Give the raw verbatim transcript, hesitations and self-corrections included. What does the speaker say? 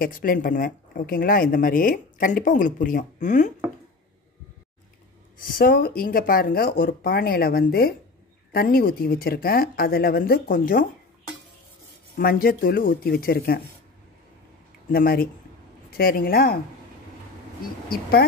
Explain பண்ணுவேன். ஓகேங்களா? இந்த மாதிரி கண்டிப்பாக உங்களுக்கு புரியும். ம் ஸோ இங்கே பாருங்கள், ஒரு பானையில் வந்து தண்ணி ஊற்றி வச்சுருக்கேன். அதில் வந்து கொஞ்சம் மஞ்சத்தூள் ஊற்றி வச்சுருக்கேன் இந்த மாதிரி. சரிங்களா? இப்போ.